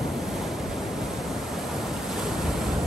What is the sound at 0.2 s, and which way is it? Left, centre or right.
Waves, centre.